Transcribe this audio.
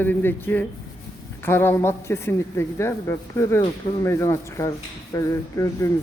Üzerindeki karalma kesinlikle gider ve pırıl pırıl meydana çıkar. Böyle gördüğünüz.